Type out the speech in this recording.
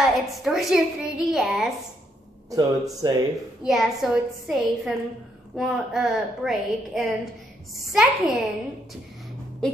It stores your 3DS. So it's safe. Yeah, so it's safe and won't break. And second, it